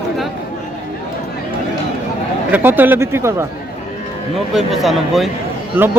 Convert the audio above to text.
এটা কত হলে বিক্রি করবা? 90 95। 90।